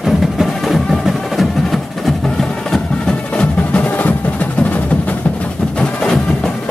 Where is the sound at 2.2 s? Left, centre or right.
Centre; by 4.8 s left.